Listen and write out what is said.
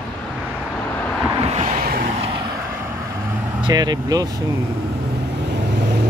Cherry blossom.